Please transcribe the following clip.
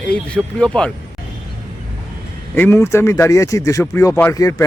এই দেশপ্রিয় পার্ক। এই মুহূর্তে আমি দাঁড়িয়ে আছি দেশপ্রিয় পার্কের।